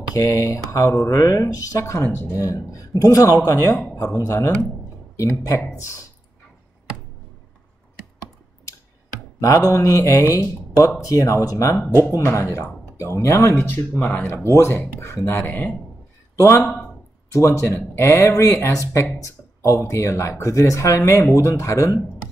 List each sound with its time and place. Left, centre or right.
0.1 s speech: left
9.4 s speech: left
16.3 s a man's voice: left